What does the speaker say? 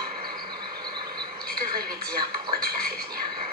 Tu devrais lui dire pourquoi tu l'as fait venir.